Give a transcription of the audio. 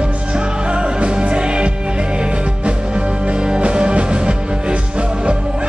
Struggle daily. They struggle.